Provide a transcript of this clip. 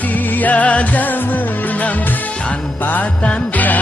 Tiada menang tanpa tanda.